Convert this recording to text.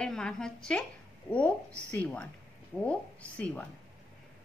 এর মান হচ্ছে OC1, OC1।